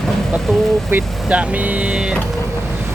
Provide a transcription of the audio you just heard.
ประตูปิดจะมี